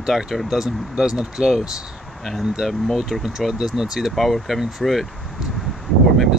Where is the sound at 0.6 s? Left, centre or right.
Centre.